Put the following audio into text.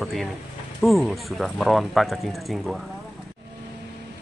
Seperti ini. Sudah meronta cacing-cacing gua.